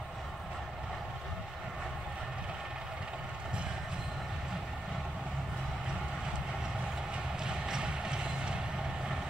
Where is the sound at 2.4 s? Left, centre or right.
Centre.